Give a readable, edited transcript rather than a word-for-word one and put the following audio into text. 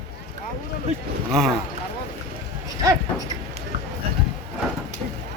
ఆహా.